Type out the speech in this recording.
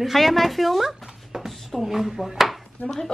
Ga jij mij filmen? Stom ingepakt. Dan mag ik.